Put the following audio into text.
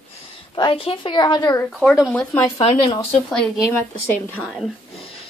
But I can't figure out how to record them with my phone and also play a game at the same time.